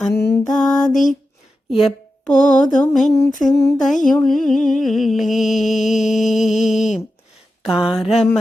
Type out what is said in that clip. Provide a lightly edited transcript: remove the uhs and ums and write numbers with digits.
அந்தாதி எப்போதுமென் சிந்தையுள்ளே. காரம.